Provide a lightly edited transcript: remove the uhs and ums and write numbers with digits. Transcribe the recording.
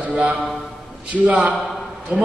は主が共。